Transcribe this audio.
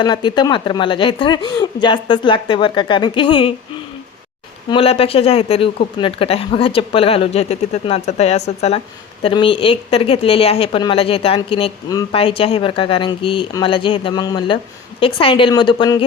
ना तिथं मात्र मला जे आहे तर जास्तच लागते बरं का, कारण की मुलापेक्षा जे आहे तरी खूप नटखट आहे. बघा, चप्पल घालून जे आहे ते तिथंच नाचत आहे. असं चला, तर मी एक तर घेतलेली आहे, पण मला जे आहे ते आणखीन एक पाहिजे आहे बरं का, कारण की मला जे आहे तर मग म्हणलं एक सँडलमध्ये पण.